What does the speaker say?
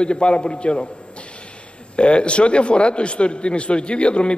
Και πάρα πολύ καιρό. Σε ό,τι αφορά την ιστορική διαδρομή.